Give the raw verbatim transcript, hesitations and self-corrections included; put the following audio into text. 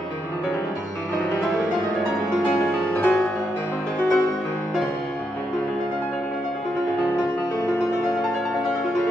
(no speech)